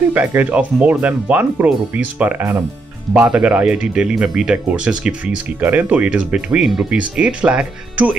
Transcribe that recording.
Package of more than 1 crore rupees per annum. बात अगर IIT Delhi में BTech courses की फीस की करें तो it is between rupees 8 lakh to